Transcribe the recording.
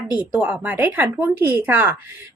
ดีดตัวออกมาได้ทันท่วงทีค่ะ